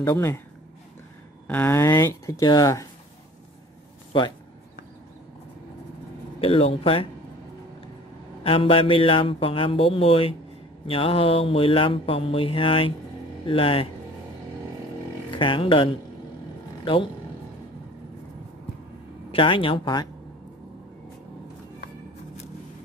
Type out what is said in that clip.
Đúng nè. Đấy, thấy chưa? Vậy kết luận phát âm 35 phần âm 40 nhỏ hơn 15 phần 12 là khẳng định đúng. Trái nhỏ phải.